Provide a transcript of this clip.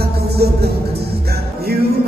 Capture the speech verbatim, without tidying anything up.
On the block. You.